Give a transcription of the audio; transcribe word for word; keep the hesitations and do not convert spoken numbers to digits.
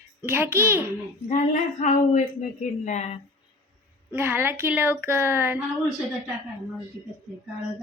घ्या की. घाला खाऊ एकमेकींना. घाला की लवकर. मला उलशं टाका, मला ती कसते काळं.